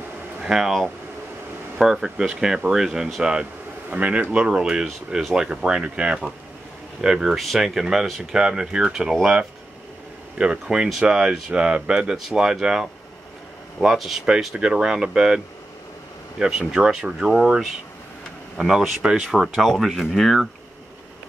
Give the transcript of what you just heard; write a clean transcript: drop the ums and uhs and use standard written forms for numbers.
How perfect this camper is inside. I mean, it literally is like a brand new camper. You have your sink and medicine cabinet here to the left. You have a queen size bed that slides out. Lots of space to get around the bed. You have some dresser drawers. Another space for a television here.